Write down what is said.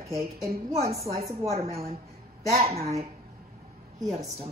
Cake and one slice of watermelon. That night, he had a stomach.